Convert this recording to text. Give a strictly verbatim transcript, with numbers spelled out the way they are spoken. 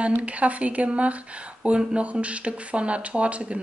Einen Kaffee gemacht und noch ein Stück von der Torte genommen.